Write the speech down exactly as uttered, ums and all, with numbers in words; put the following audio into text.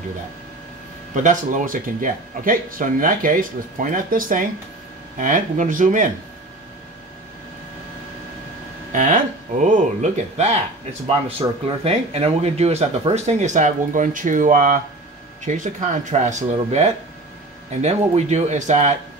Do that. But that's the lowest it can get. Okay, so in that case, let's point at this thing, and we're gonna zoom in. And, oh, look at that. It's about a circular thing. And then what we're gonna do is that the first thing is that we're going to uh, change the contrast a little bit. And then what we do is that